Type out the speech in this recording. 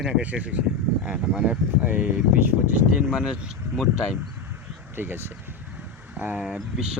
আগে শেষ হয়েছে। হ্যাঁ, মানে এই 20-25 দিন মানে মোট টাইম, ঠিক আছে। বিশ্ব।